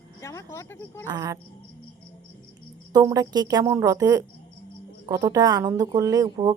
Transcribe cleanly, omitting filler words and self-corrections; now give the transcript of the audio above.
আর তোমরা কে কেমন রথে কতটা আনন্দ করলে, উপভোগ।